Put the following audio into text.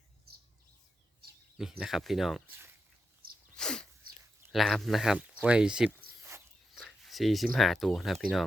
นี่นะครับพี่น้อง ลามนะครับควาย14 15ตัวนะครับพี่น้อง